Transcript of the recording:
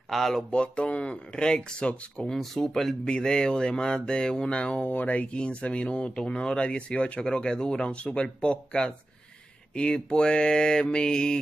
A los Boston Red Sox con un super video de más de 1 hora y 15 minutos, 1 hora y 18 creo que dura, un super podcast. Y pues mi